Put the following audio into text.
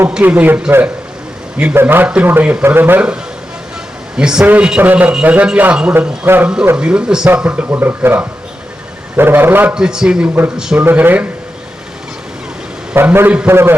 யோக்கியதையற்ற இந்த நாட்டினுடைய பிரதமர் இஸ்ரேல் பிரதமர் நெதன்யாகுவுடன் உட்கார்ந்து ஒரு விருந்து சாப்பிட்டுக் கொண்டிருக்கிறார். ஒரு வரலாற்று செய்தி உங்களுக்கு சொல்லுகிறேன். பன்மொழி புலவர்.